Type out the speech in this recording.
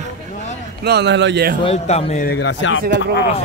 No, no se lo llevo. Suéltame, desgraciado. Aquí se da el robo.